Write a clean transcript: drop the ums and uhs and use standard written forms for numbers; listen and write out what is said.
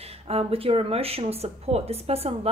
With your emotional support. This person